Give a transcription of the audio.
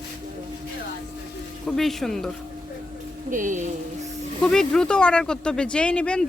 খুবই সুন্দর, খুবই দ্রুত অর্ডার করতে হবে, যেই নেবেন।